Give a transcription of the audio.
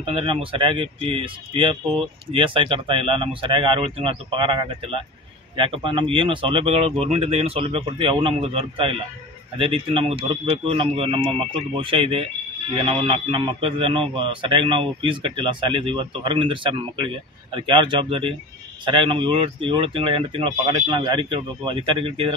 ಅಂತಂದರೆ ನಮ್ಗೆ ಸರಿಯಾಗಿ PF ESI ಕಟ್ತಾ ಇಲ್ಲ. ನಮ್ಗೆ ಸರಿಯಾಗಿ 6-7 ತಿಂಗಳಾಯ್ತು ಪಗಾರ ಆಗತ್ತಿಲ್ಲ. ಯಾಕಪ್ಪ ನಮ್ಗೆ ಏನು ಸೌಲಭ್ಯಗಳು ಗೌರ್ಮೆಂಟಿಂದ ಏನು ಸೌಲಭ್ಯ ಕೊಡ್ತೀವಿ ಅವು ನಮ್ಗೆ ದೊರಕ್ತಾ ಇಲ್ಲ. ಅದೇ ರೀತಿ ನಮ್ಗೆ ದೊರಕಬೇಕು. ನಮ್ಗೆ ನಮ್ಮ ಮಕ್ಳದ್ದು ಭವಿಷ್ಯ ಇದೆ. ಈಗ ನಾವು ನಮ್ಮ ಮಕ್ಕಳದ್ದೇನೋ ಸರಿಯಾಗಿ ನಾವು ಫೀಸ್ ಕಟ್ಟಿಲ್ಲ ಶಾಲೆದು, ಇವತ್ತು ಹೊರಗೆ ನಿಂದಿರ್ಸ್ಯಾರ ನಮ್ಮ ಮಕ್ಕಳಿಗೆ. ಅದಕ್ಕೆ ಯಾರು ಜವಾಬ್ದಾರಿ? ಸರಿಯಾಗಿ ನಮ್ಗೆ 7 ತಿಂಗಳು 8 ತಿಂಗಳ ಪಗಾರ ನಾವು ಯಾರಿಗೆ ಕೇಳಬೇಕು? ಅಧಿಕಾರಿಗಳು ಕೇಳಿದ್ರೆ.